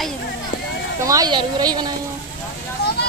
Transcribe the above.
तुम्हारी जरूर ही बनाई है।